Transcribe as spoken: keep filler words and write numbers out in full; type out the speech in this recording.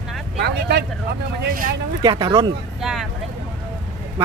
មកនេះតិចអត់មានមកញ៉ៃហ្នឹង ផ្ទះតារុន ចា។